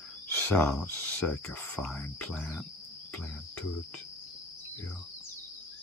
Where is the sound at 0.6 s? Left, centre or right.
Centre.